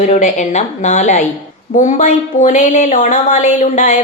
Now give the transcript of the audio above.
എണ്ണം 4ആയി. മുംബൈ പൂനെയിലെ ലോണാവാലയിലുണ്ടായ